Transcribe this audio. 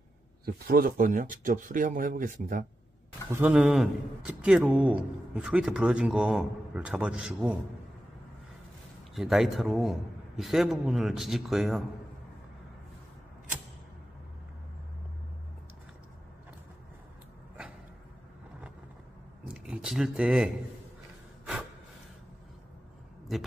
이제 부러졌거든요. 직접 수리 한번 해보겠습니다. 우선은 집게로 초리대 부러진 거를 잡아주시고 이제 나이타로 이 쇠 부분을 지질 거예요. 이 지질 때